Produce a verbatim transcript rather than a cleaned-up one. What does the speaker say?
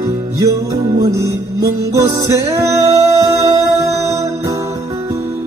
영원히 먼 곳에.